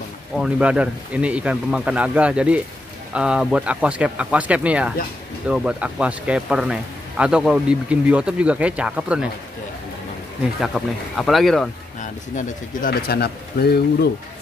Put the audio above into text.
Oh, ini brother, ini ikan pemakan naga. Jadi buat aquascape nih ya. Ya. Tuh buat aquascaper nih. Atau kalau dibikin biotop juga kayak cakep Ron ya. Nih cakep nih. Apalagi Ron? Nah, di sini ada kita ada channa pleuro.